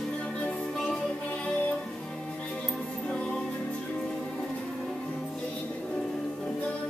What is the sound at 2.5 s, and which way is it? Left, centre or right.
Music, centre.